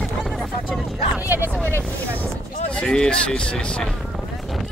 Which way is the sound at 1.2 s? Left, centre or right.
Right.